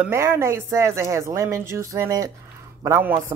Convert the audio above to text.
The marinade says it has lemon juice in it, but I want some.